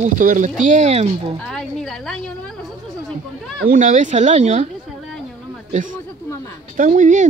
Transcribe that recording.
Gusto verle tiempo. Ay, mira, al año nomás nosotros nos encontramos. Una vez al año, ¿ah? Una vez al año nomás. ¿Cómo está tu mamá? Está muy bien.